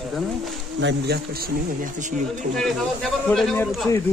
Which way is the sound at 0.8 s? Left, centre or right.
Right.